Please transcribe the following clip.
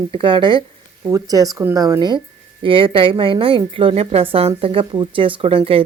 ఇంటికాడే పూజ చేసుకుందామని. ఏ టైం అయినా ఇంట్లోనే ప్రశాంతంగా పూజ చేసుకోవడానికి.